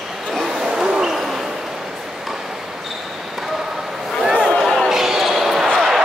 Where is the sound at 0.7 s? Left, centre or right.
Centre.